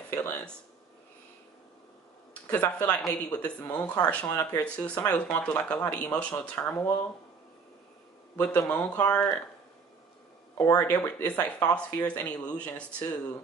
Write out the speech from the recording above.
Feelings. Because I feel like maybe with this moon card showing up here too, somebody was going through like a lot of emotional turmoil with the moon card. Or it's like false fears and illusions too.